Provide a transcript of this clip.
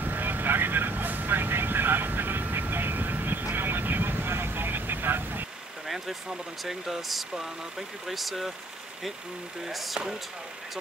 Beim Eintreffen haben wir dann gesehen, dass bei einer Brinkelpresse hinten das Gut